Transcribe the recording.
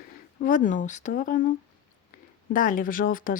В одну сторону, далі в жовто.